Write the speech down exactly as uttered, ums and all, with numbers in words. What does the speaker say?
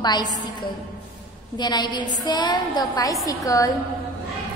Bicycle. Then I will sell the bicycle.